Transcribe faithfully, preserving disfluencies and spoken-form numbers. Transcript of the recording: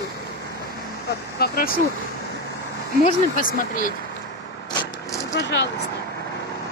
Попрошу, можно посмотреть? Ну, пожалуйста.